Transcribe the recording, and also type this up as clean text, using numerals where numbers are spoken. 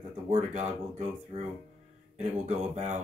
That the Word of God will go through and it will go about.